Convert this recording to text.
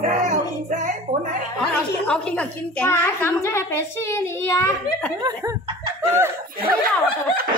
Au khing ꞌcọ kin keng. Khing ꞌchí pay ꞌsị ꞌnị à.